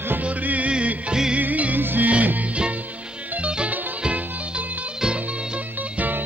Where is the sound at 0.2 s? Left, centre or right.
Right.